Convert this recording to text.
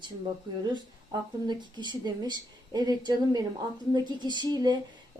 İçin bakıyoruz. Aklımdaki kişi demiş. Evet canım benim, aklındaki kişiyle.